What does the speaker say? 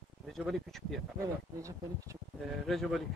Recep Ali Küçük diye tanırlar. Evet, Recep Ali Küçük. Recep Ali.